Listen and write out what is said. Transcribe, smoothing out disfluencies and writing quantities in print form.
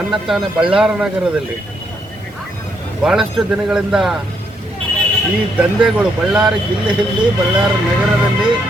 ನನ್ನ ತಾನೇ ಬಳ್ಳಾರಿ ನಗರದಲ್ಲಿ ಭಾಳಷ್ಟು ದಿನಗಳಿಂದ ಈ ದಂಧೆಗಳು ಬಳ್ಳಾರಿ ಜಿಲ್ಲೆಯಲ್ಲಿ, ಬಳ್ಳಾರಿ ನಗರದಲ್ಲಿ.